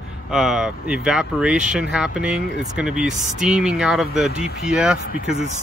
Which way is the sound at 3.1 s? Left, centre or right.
Right.